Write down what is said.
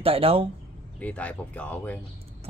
Tại đâu? Đi tại phòng trọ của em.